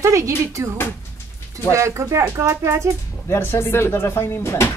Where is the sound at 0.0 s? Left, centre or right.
Right.